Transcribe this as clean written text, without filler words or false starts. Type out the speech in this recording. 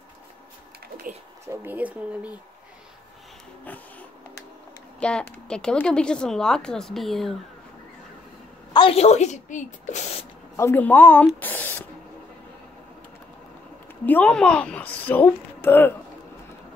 Okay, so be this one gonna be. Yeah, can we get just unlocked? Let's be you. I can't wait to speak of your mom. Your mom is so bad.